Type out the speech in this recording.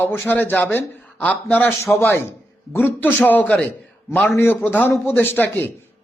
অবসরে যাবেন, আপনারা সবাই গুরুত্ব সহকারে মাননীয় প্রধান উপদেষ্টাকে।